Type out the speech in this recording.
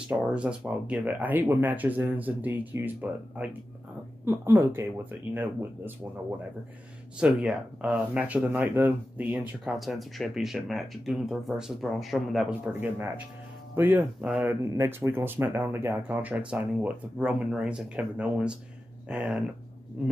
Stars, that's why I'll give it. I hate when matches ends in DQs, but I'm okay with it, you know, with this one or whatever. So yeah, match of the night though, the Intercontinental Championship match, Gunther versus Braun Strowman. That was a pretty good match. But yeah, next week on SmackDown, they got a contract signing with Roman Reigns and Kevin Owens, and